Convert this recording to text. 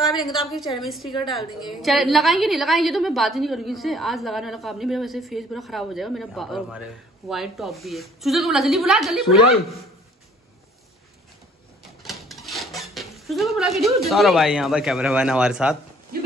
लगा भी लेंगे तो आपके चेहरे में स्टिकर डाल देंगे। लगाएंगे नहीं लगाएंगे तो मैं बात ही नहीं करूंगी इससे। आज लगाने वाला काम नहीं मेरा, वैसे फेस पूरा खराब हो जाएगा मेरा। व्हाइट टॉप भी है। सुजल को बुला, जल्दी बुला, जल्दी बुला। सुजल को बुला के दो। सौरभ भाई यहाँ पर कैमरामैन हमारे साथ।